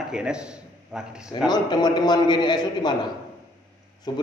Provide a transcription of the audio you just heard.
GNS lagi disekat. Memang teman-teman GNS itu di mana?